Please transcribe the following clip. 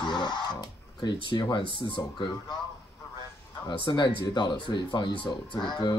节了啊，可以切换四首歌。圣诞节到了，所以放一首这个歌。